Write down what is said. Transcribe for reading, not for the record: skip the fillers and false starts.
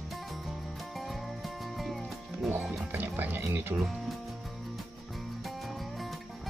Yang banyak-banyak ini dulu.